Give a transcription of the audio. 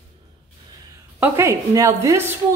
Okay, now this will